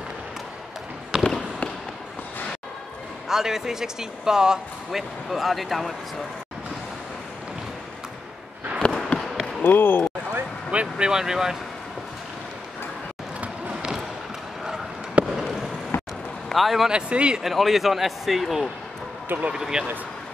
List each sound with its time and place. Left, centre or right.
1.1 s fireworks: centre
3.3 s speech: centre
8.7 s a sound: centre
9.6 s speech: left
10.7 s speech: right
15.2 s fireworks: right
15.9 s a sound: left
16.5 s speech: centre
16.9 s speech: centre
17.4 s speech: centre
19.2 s speech: right
19.5 s speech: centre